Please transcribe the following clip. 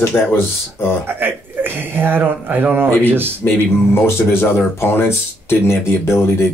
That was I don't know. Maybe most of his other opponents didn't have the ability to